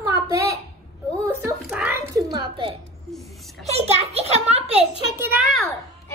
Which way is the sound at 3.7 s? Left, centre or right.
Right.